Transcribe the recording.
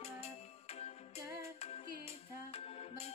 Kita.